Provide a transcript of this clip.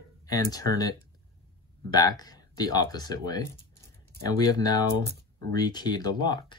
And turn it back the opposite way. And we have now rekeyed the lock.